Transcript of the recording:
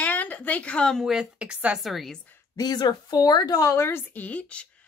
And they come with accessories. These are $4 each.